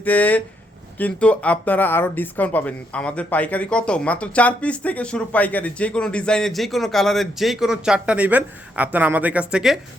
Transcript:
কিন্তু আপনারা আরও ডিসকাউন্ট পাবেন। আমাদের পাইকারি কত? মাত্র 4 পিস থেকে শুরু পাইকারি। যে কোনো ডিজাইনের, যে কোনো কালারের, যে কোনো চারটা নেবেন আপনারা আমাদের কাছ থেকে।